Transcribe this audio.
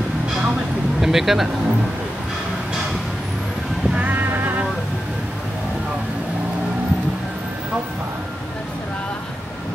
MBK nak? Terserah lah.